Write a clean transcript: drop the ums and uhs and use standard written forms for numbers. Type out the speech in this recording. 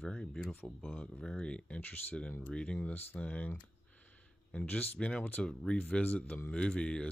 Very beautiful book. Very interested in reading this thing. And just being able to revisit the movie.